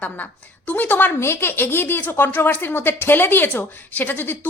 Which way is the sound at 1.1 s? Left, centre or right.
Left.